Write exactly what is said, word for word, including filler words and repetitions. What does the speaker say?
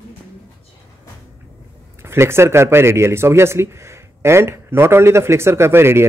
Flexor carpi radialis, obviously, and not only the flexor carpi radialis.